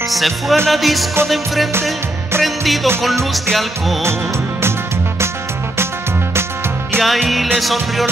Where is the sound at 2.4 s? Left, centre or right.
Centre.